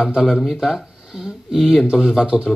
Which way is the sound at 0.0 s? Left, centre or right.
Centre.